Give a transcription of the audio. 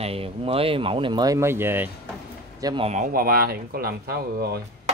Này cũng mới, mẫu này mới về, chứ mà mẫu 33 thì cũng có làm tháo rồi.